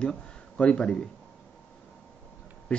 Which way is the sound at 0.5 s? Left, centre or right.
Left.